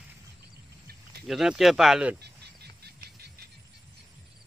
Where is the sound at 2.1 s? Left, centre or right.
Right.